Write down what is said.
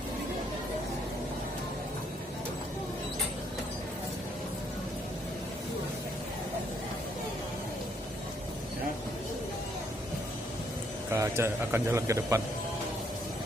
Kita akan jalan ke depan.